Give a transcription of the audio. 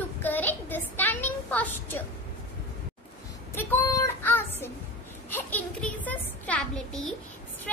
To correct the standing posture. Trikon Asana. It increases stability,